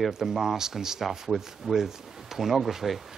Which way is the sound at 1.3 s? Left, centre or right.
Centre.